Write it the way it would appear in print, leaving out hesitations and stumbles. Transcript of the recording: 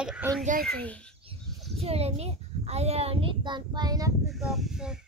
Enjoy చేయండి. చూడండి, అదే అండి, దానిపైన పికాక్స్.